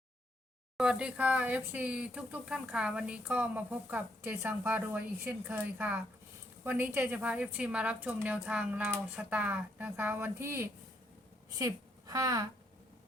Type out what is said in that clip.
สวัสดีค่ะ FC ทุกท่านค่ะวันนี้ก็มาพบกับเจซังพารวยอีกเช่นเคยค่ะ วันนี้เจจะพา FC มารับชมแนวทางลาวสตาร์นะคะ วันที่ 15